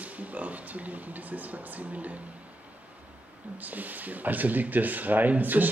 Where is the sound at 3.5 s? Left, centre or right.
Right.